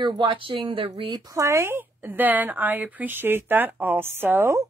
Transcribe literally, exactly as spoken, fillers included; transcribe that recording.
You're watching the replay, then I appreciate that also.